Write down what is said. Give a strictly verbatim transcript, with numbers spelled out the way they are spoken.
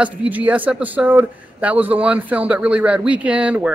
V G S episode. That was the one filmed at Really Rad Weekend where